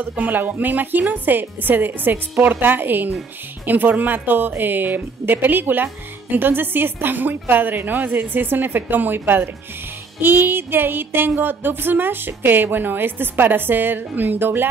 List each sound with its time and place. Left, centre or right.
0.0 s speech: right
10.2 s music: right